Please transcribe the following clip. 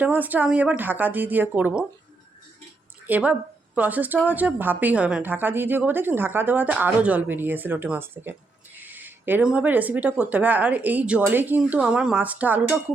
মাছটা আমি এবার ঢাকা দিয়ে দিয়ে করব। এবার প্রসেসটা হচ্ছে ভাপেই হবে, মানে ঢাকা দিয়ে দিয়ে করবো। দেখছেন ঢাকা দেওয়াতে আরও জল বেরিয়ে এসেছে লোটে মাছ থেকে। এরমভাবে রেসিপিটা করতে হবে। আর এই জলে কিন্তু আমার মাছটা আলুটা খুব।